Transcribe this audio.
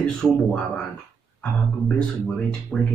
Ebisumbuwa abantu, abantu mbeesonyiwe, beetikkuleko.